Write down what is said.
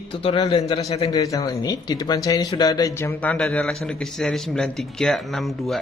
Tutorial dan cara setting dari channel ini. Di depan saya ini sudah ada jam tangan dari Alexandre Christie seri 9362.